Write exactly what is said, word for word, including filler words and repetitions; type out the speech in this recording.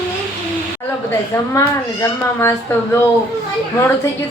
હાલો બધા જમવા. અને જમવામાં આજ તો બહુ મોડું થઈ ગયું.